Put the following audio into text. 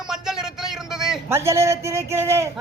மஞ்சள் நிறத்தில் இருந்தது. மஞ்சள் நிறத்தில் இருக்கிறது.